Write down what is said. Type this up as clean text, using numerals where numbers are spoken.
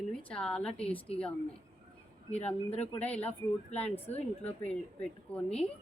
చాలా టేస్టీగా ఉన్నాయి. మీరందరూ కూడా ఇలా ఫ్రూట్ ప్లాంట్స్ ఇంట్లో పెట్టుకొని.